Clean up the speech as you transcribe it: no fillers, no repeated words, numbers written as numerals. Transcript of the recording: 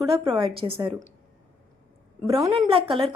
కూడా ప్రొవైడ్ చేశారు. Brown and black colour.